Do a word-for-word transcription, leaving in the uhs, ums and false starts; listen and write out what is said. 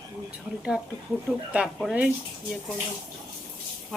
ঝোলটা একটু ফুটুক, তারপরেই ইয়ে করবো।